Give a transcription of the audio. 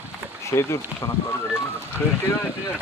Şey dur, tutanakları verelim de.